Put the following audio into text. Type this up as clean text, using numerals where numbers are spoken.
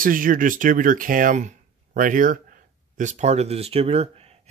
This is your distributor cam right here, this part of the distributor.